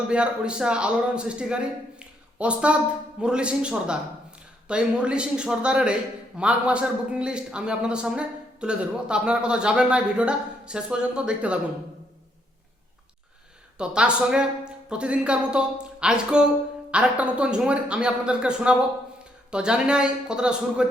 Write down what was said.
বিহার, উড়িষ্যা আলোড়ন সৃষ্টিকারী ওস্তাদ মুরলী সিং সর্দার। তো এই মুরলী সিং সর্দারের এই মাঘ মাসের বুকিং লিস্ট আমি আপনাদের সামনে তুলে ধরবো। তো আপনারা কোথাও যাবেন না, এই ভিডিওটা শেষ পর্যন্ত দেখতে থাকুন। তো তার সঙ্গে প্রতিদিনকার মতো আজকেও আরেকটা নতুন ঝুমুর আমি আপনাদেরকে শোনাবো। তো জানি নাই কতটা সুর।